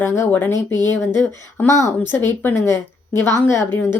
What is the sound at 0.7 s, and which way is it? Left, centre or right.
Speech, right.